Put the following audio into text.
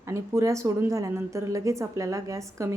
आणि पुऱ्या सोडून झाल्यानंतर लगेच आपल्याला गॅस कमी.